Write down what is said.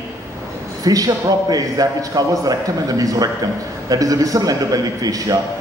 Fascia propria is that which covers the rectum and the mesorectum, that is the visceral endopelvic fascia.